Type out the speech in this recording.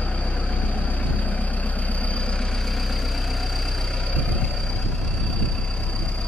(no speech)